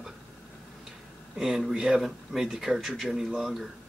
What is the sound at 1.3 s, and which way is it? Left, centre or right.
A man's voice, centre.